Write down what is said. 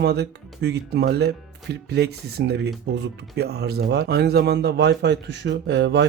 Büyük ihtimalle plexisinde bir bozukluk, bir arıza var. Aynı zamanda Wi-Fi tuşu, Wi-Fi